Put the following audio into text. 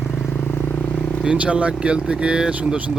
ইনশাল্লাহ কেল থেকে সুন্দর সুন্দর।